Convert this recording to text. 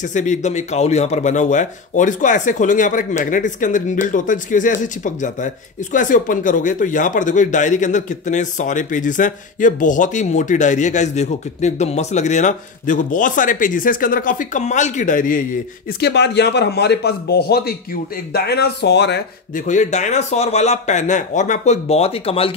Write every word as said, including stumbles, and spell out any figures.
से भी एकदम एक आउल यहाँ पर बना हुआ है और इसको ऐसे खोलेंगे, यहाँ पर एक मैग्नेट इसके अंदर इनबिल्ट होता है जिसकी वजह से ऐसे चिपक जाता है। इसको ऐसे ओपन करोगे तो यहाँ पर देखो इस डायरी के अंदर कितने सारे पेजेस हैं। ये बहुत ही मोटी डायरी है गाइस, देखो कितनी एकदम मस्त लग रही है ना। देखो बहुत सारे पेजेस है इसके अंदर, काफी कमाल की डायरी है ये। इसके बाद यहाँ पर हमारे पास बहुत ही क्यूट एक डायनासोर है। देखो ये डायनासोर वाला पेन है और मैं आपको एक बहुत ही कमाल की